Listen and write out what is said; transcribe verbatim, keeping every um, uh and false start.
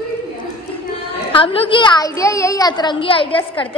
हम लोग ये आइडिया, यही अतरंगी आइडियाज करते।